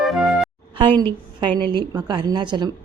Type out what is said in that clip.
Hi అండి, finally మాకు అరుణాచలం.